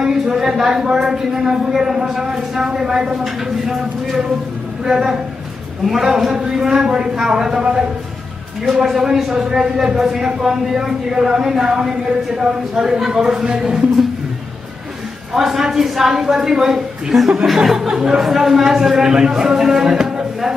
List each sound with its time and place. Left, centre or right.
0.0 s speech: centre
8.6 s speech: centre
15.3 s speech: centre